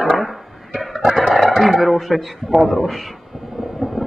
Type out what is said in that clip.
I wyruszyć w podróż.